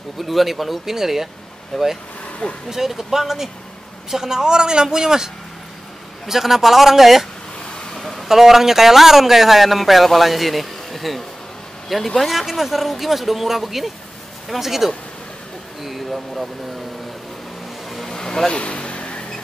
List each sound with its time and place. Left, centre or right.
0.2 s speech: centre
1.7 s speech: centre
2.2 s vehicle: left
2.7 s a man's voice: centre
7.9 s a sound: centre
8.3 s a man's voice: centre
15.8 s a sound: centre
17.8 s vehicle: centre
18.1 s vehicle: centre
18.5 s vehicle: left